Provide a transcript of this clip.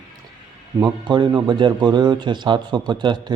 મગફળીનો બજાર ભાવ રહ્યો છે 750થી.